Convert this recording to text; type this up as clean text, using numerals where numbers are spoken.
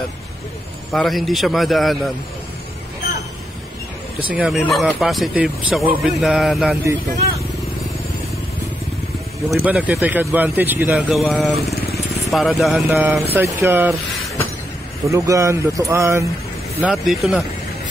Para hindi siya madaanan. Kasi nga may mga positive sa COVID na nandito. Yung iba nagte-take advantage, ginagawang paradahan ng sidecar, tulugan, lutuan, lahat dito na.